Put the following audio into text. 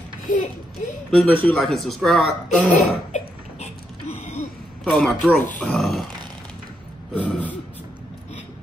Please make sure you like and subscribe. Oh, my throat.